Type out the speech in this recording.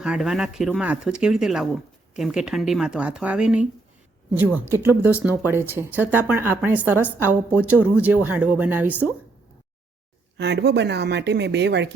હાંડવાના ખીરુમાં આથો જ કેવી રીતે લાવવો? કેમ કે ઠંડીમાં તો આથો આવે નહીં. જુઓ, કેટલો બધો સ્નો પડે છે, છતાં પણ આપણે સરસ આવો પોચો રૂ જેવો હાંડવો બનાવીશું. હાંડવો બનાવવા માટે મેં 2 વાડકી.